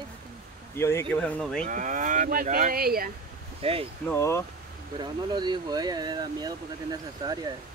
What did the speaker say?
Y yo dije que iba a ser unos 20. Ah, igual que ella. Hey. No. Pero no lo dijo ella, le da miedo porque es necesaria.